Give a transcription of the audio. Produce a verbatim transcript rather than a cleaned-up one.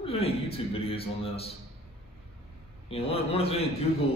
There's any YouTube videos on this? You know, I wonder if there's any Google.